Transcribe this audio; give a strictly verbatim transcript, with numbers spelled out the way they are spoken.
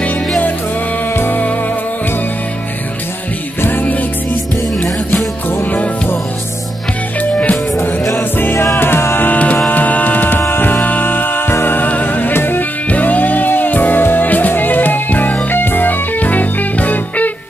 Invierno. En realidad no existe nadie como vos. Mi fantasía.